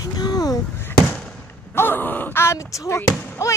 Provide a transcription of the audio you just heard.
No. Oh, I'm torn. Oh wait.